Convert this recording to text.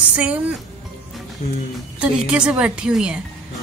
Same तरीके से बैठी हुई हैं।